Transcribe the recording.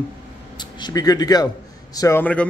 Should be good to go. So I'm gonna go.